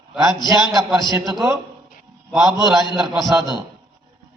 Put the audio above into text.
రాజ్యాంగ పరిషత్తుకు బాబు రాజేంద్ర ప్రసాద్.